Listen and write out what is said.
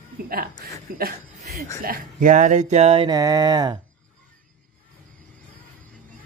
Ra đây chơi nè.